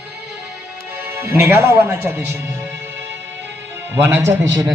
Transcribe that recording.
निघाला वनाच्या दिशेने, वनाच्या दिशेने.